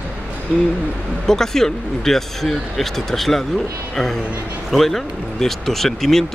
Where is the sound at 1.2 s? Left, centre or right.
Centre.